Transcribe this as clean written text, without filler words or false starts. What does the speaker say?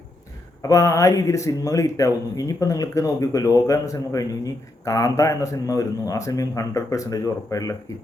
അപ്പോൾ ആ രീതിയിൽ സിനിമകൾ ഹിറ്റാവുന്നു. ഇനിയിപ്പോൾ നിങ്ങൾക്ക് നോക്കിക്കോ, ലോക എന്ന സിനിമ കഴിഞ്ഞു, ഇനി കാന്ത എന്ന സിനിമ വരുന്നു. ആ സിനിമയും 100% ഉറപ്പായിട്ടുള്ള ഹിറ്റ്.